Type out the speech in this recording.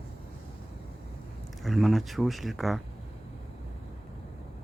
얼마나 추우실까?